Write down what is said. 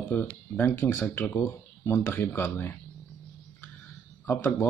Banking sector को मुंतखब कर लें। अब तक बहुत।